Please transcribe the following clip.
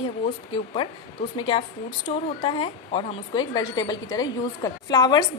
है वो उसके ऊपर, तो उसमें क्या फूड स्टोर होता है और हम उसको एक वेजिटेबल की तरह यूज़ करते हैं। फ्लावर्स।